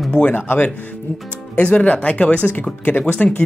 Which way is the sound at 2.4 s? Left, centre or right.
Left.